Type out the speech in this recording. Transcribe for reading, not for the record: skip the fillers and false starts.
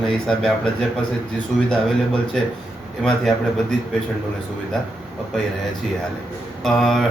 હિસાબે આપણે જે પાસે જે સુવિધા અવેલેબલ છે એમાંથી આપણે બધી જ પેશન્ટોને સુવિધા અપાઈ રહ્યા છીએ હાલે.